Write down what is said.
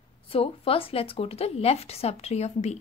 So first let's go to the left subtree of B.